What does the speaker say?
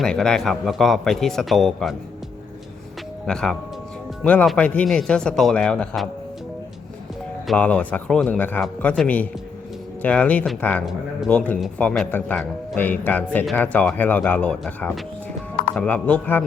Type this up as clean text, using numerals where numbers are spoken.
ไหนก็ได้ครับ แล้วก็ไปที่ Store ก่อน นะครับ เมื่อเราไปที่ Nature Store แล้วนะครับ รอโหลดสักครู่หนึ่งนะครับ ก็จะมี แกลเลอรี่ต่างๆ รวมถึง format ต่างๆ ในการเซตหน้าจอให้เราดาวน์โหลดนะครับ สำหรับรูปภาพ